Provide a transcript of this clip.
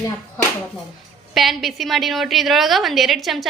ಹಾಕೋಬೇಕು ನೋಡಿ. ಪ್ಯಾನ್ ಬಿಸಿ ಮಾಡಿ ನೋಡ್ರಿ, ಇದ್ರೊಳಗೆ ಒಂದ್ 2 ಚಮಚ.